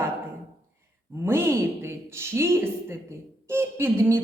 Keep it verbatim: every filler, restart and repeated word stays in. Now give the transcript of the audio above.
Мити, чистити і підмітати.